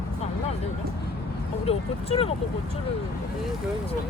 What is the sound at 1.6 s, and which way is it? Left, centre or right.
Speech, centre.